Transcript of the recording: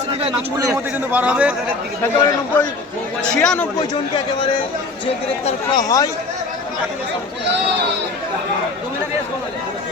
কিছুক্ষণের মধ্যে কিন্তু বার হবে। একেবারে 90-96 জনকে একেবারে যে গ্রেপ্তার করা হয়।